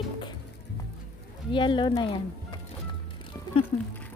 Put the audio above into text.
Yellow na yan.